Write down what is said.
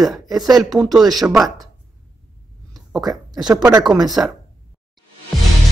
Ese es el punto de Shabbat. Ok, eso es para comenzar.